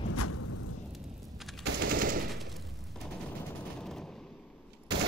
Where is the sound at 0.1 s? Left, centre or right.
Left.